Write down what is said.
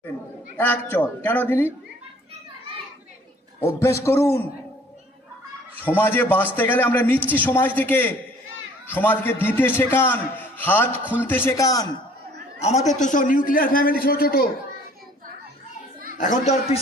এক চর কেন দিলি? অভ্যেস করুন। সমাজে বাঁচতে গেলে আমরা নিচ্ছি সমাজ থেকে, সমাজকে দিতে শেখান, হাত খুলতে শেখান। আমাদের তো সব নিউক্লিয়ার ফ্যামিলি, ছোট ছোট, এখন তো আর।